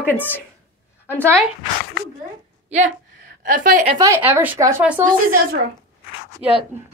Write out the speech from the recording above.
I'm sorry? You good? Yeah. If I ever scratch myself. This is Ezra. Yeah.